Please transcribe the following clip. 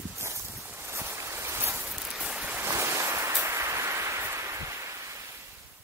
(no speech)